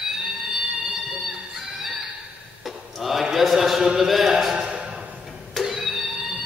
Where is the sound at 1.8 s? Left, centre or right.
Centre.